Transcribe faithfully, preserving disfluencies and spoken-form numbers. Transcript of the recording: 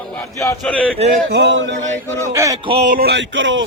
জিয়া সৈনিক, এক হও, লড়াই করো। এক হও, লড়াই করো।